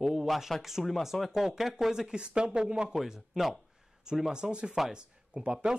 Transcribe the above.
Ou achar que sublimação é qualquer coisa que estampa alguma coisa. Não. Sublimação se faz com papel.